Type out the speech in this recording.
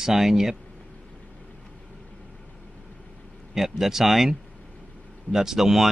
Sign, yep. Yep, that sign. That's the one.